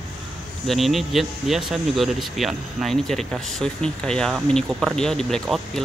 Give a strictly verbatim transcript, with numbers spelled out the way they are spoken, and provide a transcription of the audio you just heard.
Dan ini dia, dia sen juga udah di spion. Nah, ini ciri khas Swift nih, kayak Mini Cooper dia di blackout.